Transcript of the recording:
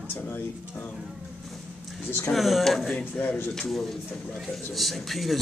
Tonight. Is this kind of an important game for that, or is it too early to think about that sort of St. thing? Peter's.